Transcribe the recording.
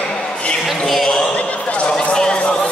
김도원, 정성호.